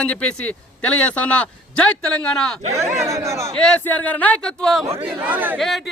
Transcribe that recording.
అని చెప్పేసి తెలియజేస్తా ఉన్నా. జై తెలంగాణ. కేసీఆర్ గారి నాయకత్వం. కేటీఆర్.